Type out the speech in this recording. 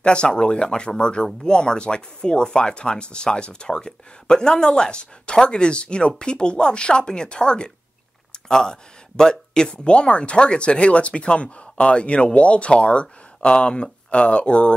That's not really that much of a merger. Walmart is like 4 or 5 times the size of Target. But nonetheless, Target is, you know, people love shopping at Target. But if Walmart and Target said, hey, let's become, you know, Waltar, or